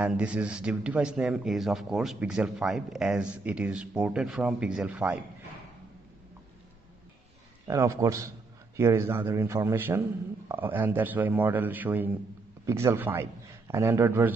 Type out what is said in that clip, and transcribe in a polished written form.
And this is the device name is of course Pixel 5, as it is ported from Pixel 5. And of course here is the other information, and that's why model showing Pixel 5 and Android version.